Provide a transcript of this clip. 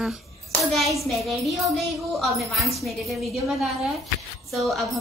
तो गाइज मैं रेडी हो गई हूँ और मेवांश मेरे लिए वीडियो बना रहा है। सो अब।